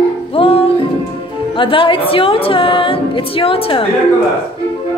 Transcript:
Walk. Ada, it's your turn. It's your turn. Bir class.